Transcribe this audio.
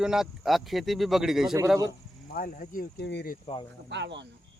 આ ખેતી બી બગડી ગઈ છે, બરાબર? માલ હજી કેવી રીત પાળવાનો? પાળવાનો.